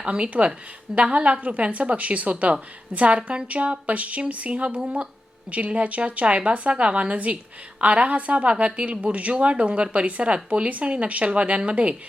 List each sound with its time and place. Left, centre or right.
0.0 s a woman's voice: right